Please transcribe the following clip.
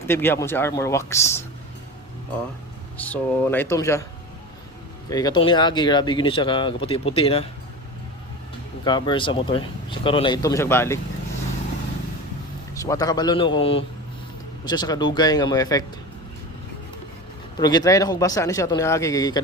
Effective gihapon si Armor Wax. Oh. So naitom siya. Kay katong niagi, grabe gyud ni siya ka puti-puti na. Ang cover sa motor. So karon naitom siya balik. So wata kabalo no kung unsa siya kadugay nga mo effect. Pero gitry na kog basa ni siya atong niagi kay.